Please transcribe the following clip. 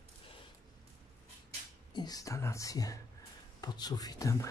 Instalację pod sufitem.